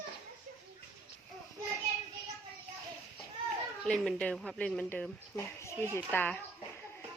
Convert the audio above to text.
เล่นเหมือนเดิมครับเล่นเหมือนเดิมเนี่ยพี่สีตา